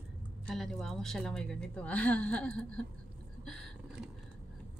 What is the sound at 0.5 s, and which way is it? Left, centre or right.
A woman's voice, centre.